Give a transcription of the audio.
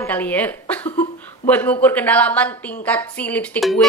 Kali ya. Buat ngukur kedalaman tingkat si lipstick gue.